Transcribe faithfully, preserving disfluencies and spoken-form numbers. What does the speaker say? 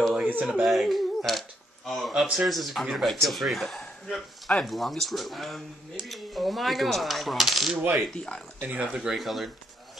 Like it's in a bag, packed. Oh. I'm the Upstairs is a computer bag, feel white team. free, but Yep. I have the longest road. Um, maybe Oh my It goes god. across You're white. the island. And you have the gray colored.